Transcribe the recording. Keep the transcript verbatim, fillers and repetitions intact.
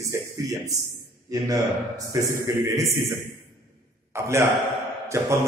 Experience in specifically rainy season. आपल्या चप्पल.